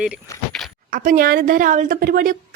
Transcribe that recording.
അപ്പം ഞാനിതാ രാവിലത്തെ പരിപാടിയൊക്കെ.